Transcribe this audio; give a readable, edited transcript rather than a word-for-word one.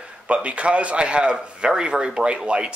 But because I have very, very bright lights